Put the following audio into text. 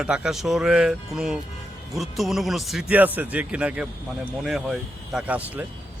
ঢাকা শহরে কোনো গুরুত্বপূর্ণ কোনো স্মৃতি আছে যে কিনাকে মানে মনে হয় ঢাকা আসলে?